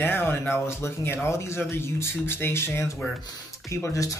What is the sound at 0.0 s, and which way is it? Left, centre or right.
Speech, left.